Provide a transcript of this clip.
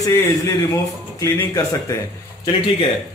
से easily remove cleaning कर सकते हैं। चलिए ठीक है।